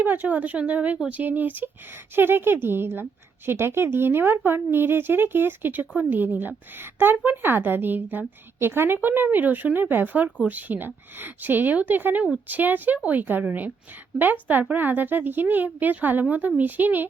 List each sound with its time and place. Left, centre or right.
0.0 s a woman's voice: right